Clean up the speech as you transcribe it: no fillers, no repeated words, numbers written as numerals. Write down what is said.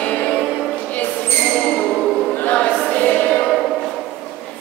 Esse mundo não é seu.